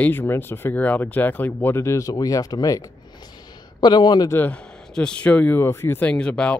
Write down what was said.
Measurements to figure out exactly what it is that we have to make. But I wanted to just show you a few things about